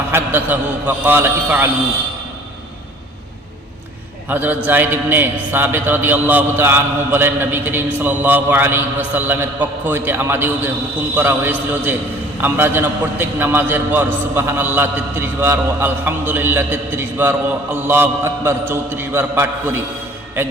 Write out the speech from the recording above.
حدثه فقال افعلوا। হযরত যায়েদ ইবনে সাবিত রাদিয়াল্লাহু তাআলা আনহু বলেন, নবী করিম সাল্লাল্লাহু আলাইহি ওয়াসাল্লামের পক্ষ হইতে আমাদিগকে হুকুম করা হয়েছিল যে আমরা যেন প্রত্যেক নামাজের পর সুবহানাল্লাহ 33 বার ও আলহামদুলিল্লাহ 33 বার ও আল্লাহু আকবার 34 বার পাঠ করি।